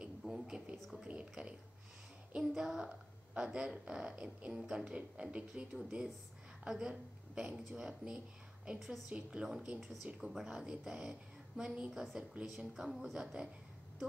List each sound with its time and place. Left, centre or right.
0.2 s a sound: centre
0.7 s a woman's voice: centre
1.0 s a woman's voice: centre
8.7 s a woman's voice: centre
9.1 s a woman's voice: centre